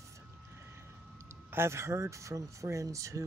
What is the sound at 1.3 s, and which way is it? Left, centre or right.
Speech, right.